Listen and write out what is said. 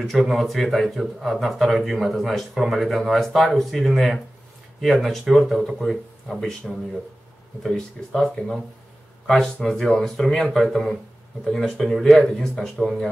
Черного цвета идет 1/2 дюйма, это значит хромолибденовая сталь усиленная. И 1/4 вот такой обычный он идет, металлические вставки, но качественно сделан инструмент, поэтому это ни на что не влияет. Единственное, что он не